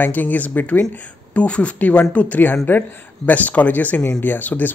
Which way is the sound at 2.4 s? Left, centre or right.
Left.